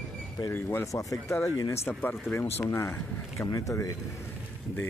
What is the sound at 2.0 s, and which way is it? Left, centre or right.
Speech, left.